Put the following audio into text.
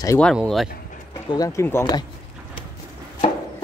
Sảy quá rồi mọi người, cố gắng kiếm con coi.